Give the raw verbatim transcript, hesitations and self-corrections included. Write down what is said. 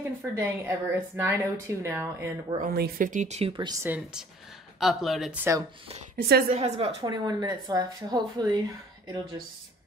For dang ever. It's nine oh two now, and we're only fifty-two percent uploaded. So it says it has about twenty-one minutes left. So hopefully it'll just